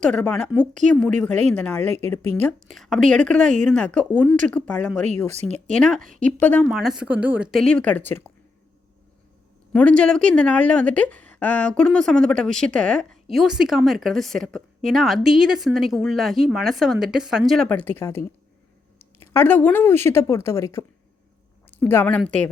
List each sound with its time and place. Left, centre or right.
0.0 s a woman's voice: centre
5.3 s speech: right
6.1 s a woman's voice: centre
9.7 s a woman's voice: centre